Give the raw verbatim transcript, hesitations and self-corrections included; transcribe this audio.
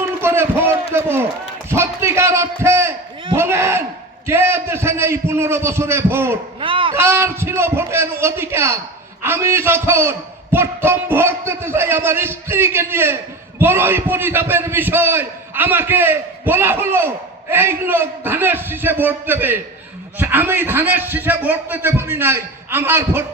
করে ভোট দেব। সত্যিকার অর্থে বলেন, কে দেশে নেই পনেরো বছরে ভোট? কার ছিল ভোটের অধিকার? আমি যখন প্রথম ভোট দিতে চাই আমার স্ত্রীকে নিয়ে, বড়ই পরিতাপের বিষয়, আমাকে বলা হলো এই লোক ধানের শীষে ভোট দেবে। আমি ধানের শীষে ভোট দিতে পারি নাই, আমার ভোট।